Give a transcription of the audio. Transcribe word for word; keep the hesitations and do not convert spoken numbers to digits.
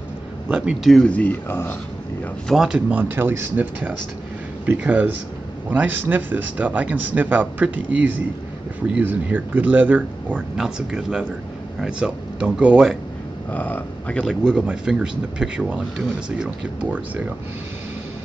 Let me do the, uh, the uh, vaunted Montelli sniff test, because when I sniff this stuff, I can sniff out pretty easy if we're using here good leather or not so good leather. All right, so don't go away. Uh, I could like wiggle my fingers in the picture while I'm doing it so you don't get bored. So there you go.